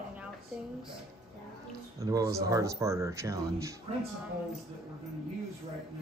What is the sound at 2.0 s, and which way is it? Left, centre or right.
Speech, centre.